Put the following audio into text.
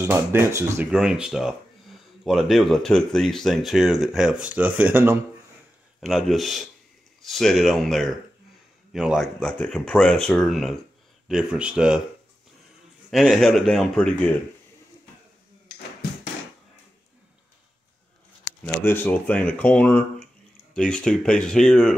It's not dense as the green stuff. What I did was I took these things here that have stuff in them, and I just set it on there. You know, like the compressor and the different stuff. And it held it down pretty good. Now this little thing in the corner, these two pieces here,